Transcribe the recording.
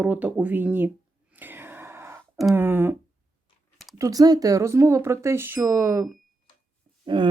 Рота у війні. Тут, знаєте, розмова про те, що